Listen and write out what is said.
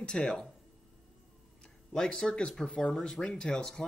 Ringtail. Like circus performers, ringtails climb.